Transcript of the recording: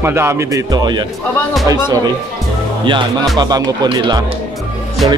Madami dito, oh yan. Pabango, Ay, sorry. Yan, mga pabango po nila. Sorry.